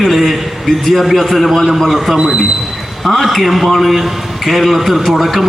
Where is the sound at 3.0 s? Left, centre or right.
Centre.